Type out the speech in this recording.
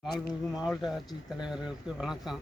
மாண்புமிகு மாவட்ட ஆட்சித் தலைவர்களுக்கு வணக்கம்.